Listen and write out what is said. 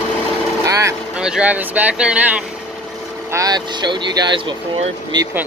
Alright, I'm gonna drive this back there now. I've showed you guys before me putting